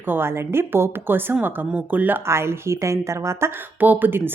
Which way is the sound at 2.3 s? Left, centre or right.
Right.